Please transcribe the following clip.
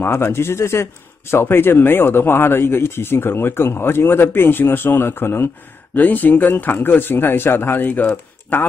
麻烦。其实这些小配件没有的话，它的一个一体性可能会更好，而且因为在变形的时候呢，可能人形跟坦克形态下它的一个搭。